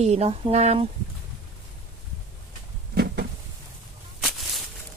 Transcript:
ดีเนาะ งาม